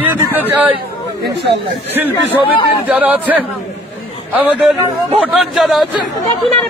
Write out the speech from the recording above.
দিতে চাই, শিল্পী সমিতির যারা আছেন, আমাদের ভোটার যারা আছেন।